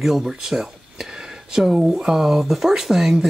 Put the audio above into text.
Gilbert cell. So the first thing that